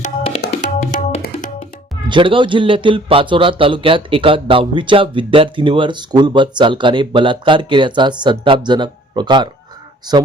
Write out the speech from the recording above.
जळगाव जिल्ह्यातील पाचोरा तालुक्यात एका दहावीच्या विद्यार्थिनीवर स्कूल बस चालकाने बलात्कार केल्याचा संतापजनक प्रकार.